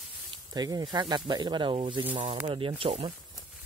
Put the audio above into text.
Thấy người khác đặt bẫy là bắt đầu rình mò, nó bắt đầu đi ăn trộm á.